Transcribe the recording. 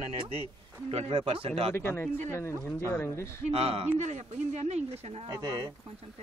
అనేది 25%. Anybody can explain in Hindi or English? హిందీలో చెప్పు, హిందీ అన్న ఇంగ్లీష్ అన్న. అయితే కొంచెం.